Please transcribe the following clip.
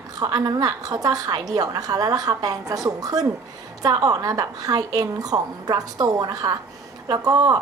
เขาอันนั้นอ่ะเขาจะขายเดี่ยวนะคะ และราคาแปรงจะสูงขึ้น จะออกแนวแบบ high end ของ drugstore นะคะ แล้วก็